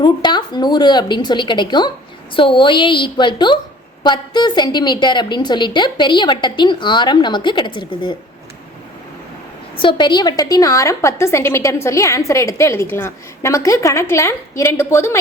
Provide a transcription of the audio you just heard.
Root of 100 அப்படின்னு சொல்லி கிடைக்கும். So OA equal to 10 centimetre அப்படின்னு சொல்லிட்டு பெரிய வட்டத்தின் ஆரம் நமக்கு கிடைச்சிருக்குது. ஸோ பெரிய வட்டத்தின் ஆரம் 10 சென்டிமீட்டர்னு சொல்லி ஆன்சர் எடுத்து எழுதிக்கலாம். நமக்கு கணக்கில் இரண்டு பொது